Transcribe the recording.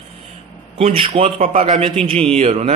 Com desconto para pagamento em dinheiro, né?